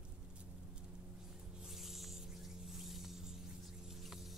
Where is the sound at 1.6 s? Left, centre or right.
Centre.